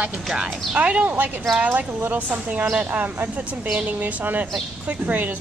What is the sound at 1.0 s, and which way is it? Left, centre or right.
A woman's voice, right.